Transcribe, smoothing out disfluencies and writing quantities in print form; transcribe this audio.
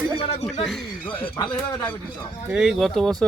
এই গত বছর।